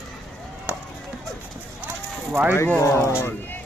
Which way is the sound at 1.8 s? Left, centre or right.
Centre.